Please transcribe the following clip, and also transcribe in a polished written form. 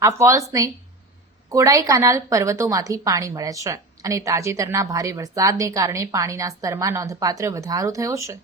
આ ફોલ્સને કોડાઈકાનાલ પર્વતોમાંથી પાણી મળે છે અને તાજેતરના ભારે વરસાદને કારણે પાણીના સ્તરમાં નોંધપાત્ર વધારો થયો છે.